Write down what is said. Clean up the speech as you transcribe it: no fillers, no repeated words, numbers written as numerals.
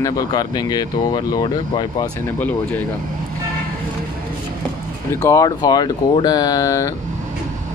Enable कर देंगे तो overload bypass enable हो जाएगा। Record fault code है।